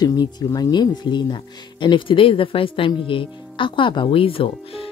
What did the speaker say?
To meet you. My name is Lena, and if today is the first time here, Akwaaba Weasel.